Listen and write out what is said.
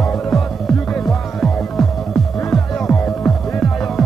You get wide. In your.